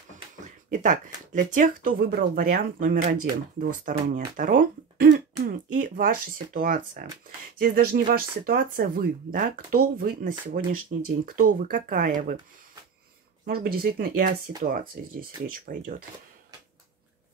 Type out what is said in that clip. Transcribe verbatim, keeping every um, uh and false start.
Итак, для тех, кто выбрал вариант номер один, двустороннее таро и ваша ситуация. Здесь даже не ваша ситуация, вы, да, кто вы на сегодняшний день, кто вы, какая вы. Может быть, действительно и о ситуации здесь речь пойдет.